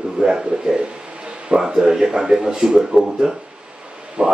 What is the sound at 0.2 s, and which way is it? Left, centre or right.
Speech, centre.